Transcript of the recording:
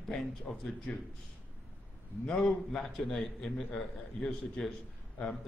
Bent of the Jutes. No Latinate usages.